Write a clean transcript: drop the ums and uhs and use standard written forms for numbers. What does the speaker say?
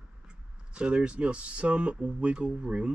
So there's, you know, some wiggle room.